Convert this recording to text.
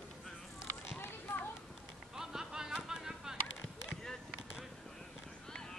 Komm, abfangen, abfangen, abfangen.